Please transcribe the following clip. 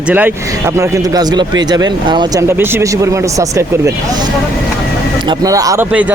জেলায় আপনারা কিন্তু গাছগুলো পেয়ে যাবেন। আর আমার চ্যানেলটা বেশি বেশি পরিমাণে সাবস্ক্রাইব করবেন, আপনারা আরও পেয়ে।